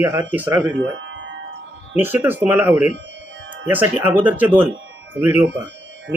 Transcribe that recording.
हा तिसरा व्हिडिओ आहे. निश्चितच तुम्हाला आवडेल. यासाठी अगोदरचे दोन व्हिडिओ पहा. मी.